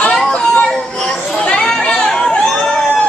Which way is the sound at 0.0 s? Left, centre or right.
Left.